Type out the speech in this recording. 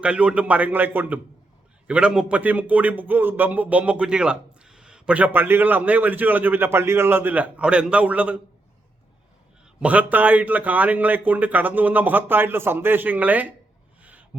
കല്ലുകൊണ്ടും മരങ്ങളെ കൊണ്ടും. ഇവിടെ 30 കോടി ബൊമ്മക്കുറ്റികളാണ്. പക്ഷെ പള്ളികളിൽ അന്നേ വലിച്ചു കളഞ്ഞു. പിന്നെ പള്ളികളിലതില്ല. അവിടെ എന്താ ഉള്ളത്? മഹത്തായിട്ടുള്ള കാലങ്ങളെ കൊണ്ട് കടന്നു വന്ന മഹത്തായിട്ടുള്ള സന്ദേശങ്ങളെ.